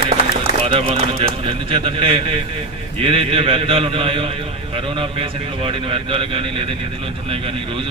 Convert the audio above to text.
నేను ఈరోజు పాదాభివందనం చేస్తున్నాను. ఎందుచేతంటే ఏదైతే వ్యర్థాలు ఉన్నాయో, కరోనా పేషెంట్లు వాడిన వ్యర్థాలు కానీ లేదా ఇంట్లో ఉన్నాయి కానీ ఈరోజు.